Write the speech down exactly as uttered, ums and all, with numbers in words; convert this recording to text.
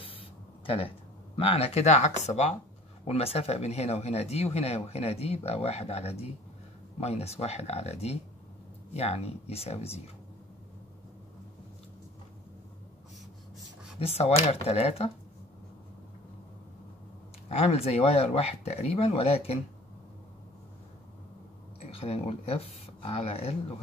تلاتة. معنى كده عكس بعض، والمسافة بين هنا وهنا d وهنا وهنا d، يبقى واحد على d minus واحد على d يعني يساوي zero. لسه wire تلاتة عامل زي wire واحد تقريبا، ولكن خلينا نقول F على L.